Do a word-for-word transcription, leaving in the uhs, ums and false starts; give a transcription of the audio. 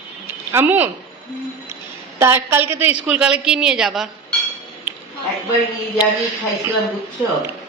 আমু, তা কালকে তো স্কুল, কালকে কি নিয়ে যাবা? একবার বিরিয়ানি খাইছিলাম, বুঝছো?